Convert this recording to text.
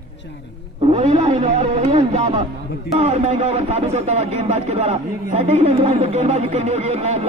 वही लाइन और वही अंजाम और महंगा ओवर साबित होता हुआ गेंदबाज के द्वारा। सटीक लाइन से गेंदबाजी करनी होगी।